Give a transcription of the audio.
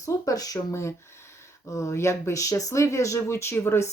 Супер, що ми якби щасливі, живучи в Росії.